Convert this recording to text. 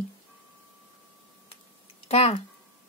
K.